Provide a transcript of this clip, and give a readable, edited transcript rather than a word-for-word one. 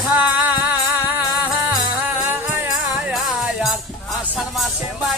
আষাঢ় মাসে।